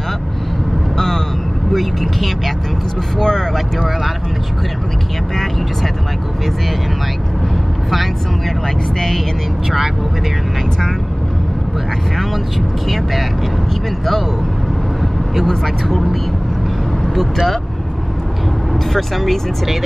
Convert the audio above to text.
Up where you can camp at them, because before, like, there were a lot of them that you couldn't really camp at. You just had to like go visit and like find somewhere to like stay and then drive over there in the nighttime. But I found one that you can camp at, and even though it was like totally booked up, for some reason today.